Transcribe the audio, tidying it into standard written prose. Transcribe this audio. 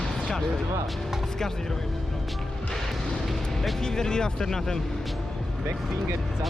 Z każdej. Dwa. Z każdej zrobię. Backfinger disaster na tym. Backfinger.